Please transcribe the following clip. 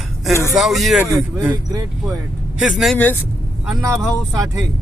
ဇာအုပ်ရေးတဲ့လူ Very great poet. His name is Anna Bhau Sathe.